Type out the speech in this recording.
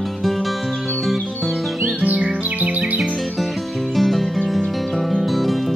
(no speech)